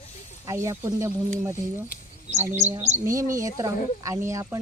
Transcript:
आणि या पुण्यभूमीमध्ये येऊन आणि नेहमी येत राहू आणि आपण.